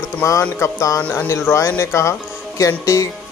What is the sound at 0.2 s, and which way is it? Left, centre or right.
Speech, left.